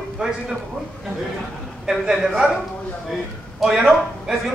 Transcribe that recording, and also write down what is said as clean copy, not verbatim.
¿Todavía existe el Cucuy? Sí. ¿El del radio? Sí. ¿O ya no? ¿Ves? Yo